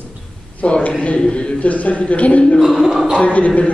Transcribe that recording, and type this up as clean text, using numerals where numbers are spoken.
So I can hear you, but you just take it a bit. Take it a bit.